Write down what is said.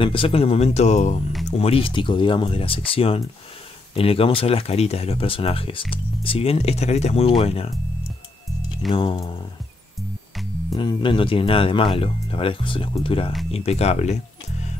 Empezar con el momento humorístico, digamos, de la sección, en el que vamos a ver las caritas de los personajes. Si bien esta carita es muy buena, no tiene nada de malo, la verdad es que es una escultura impecable.